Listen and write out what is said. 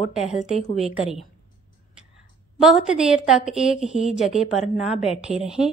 टहलते हुए करें। बहुत देर तक एक ही जगह पर ना बैठे रहें।